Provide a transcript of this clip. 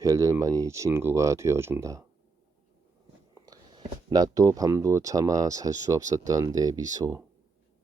별들만이 친구가 되어준다. 낮도 밤도 차마 살 수 없었던 내 미소.